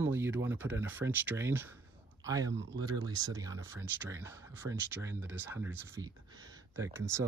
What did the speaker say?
Normally you'd want to put in a French drain. I am literally sitting on a French drain that is hundreds of feet that can.